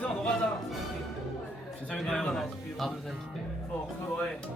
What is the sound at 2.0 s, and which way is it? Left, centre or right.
Speech, centre.